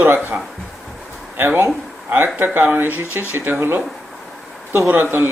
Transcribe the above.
রাখা। এবং আরেকটা কারণ এসেছে, সেটা হলো তোহরাতন।